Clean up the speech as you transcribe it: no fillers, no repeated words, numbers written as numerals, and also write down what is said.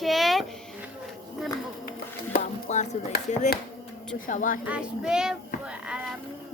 সে bumper চলেছে রে, সবাই আসবে আর আমি।